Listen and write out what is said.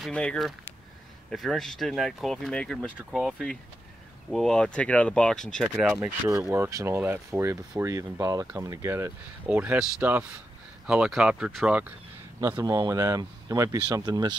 Maker. If you're interested in that coffee maker, Mr. Coffee, we'll take it out of the box and check it out, make sure it works and all that for you before you even bother coming to get it. Old Hess stuff, helicopter truck, nothing wrong with them. There might be something missing.